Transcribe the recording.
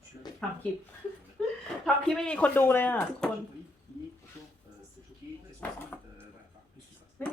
ทำคลิป ทำคลิปไม่มีคนดูเลยอ่ะทุกคน